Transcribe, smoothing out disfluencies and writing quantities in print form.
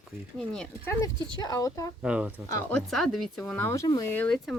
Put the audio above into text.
Ні, ні, ця не втіче, а ота. А, от, А оця, дивіться, вона вже милиться.